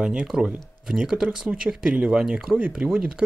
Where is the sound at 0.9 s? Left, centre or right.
Centre.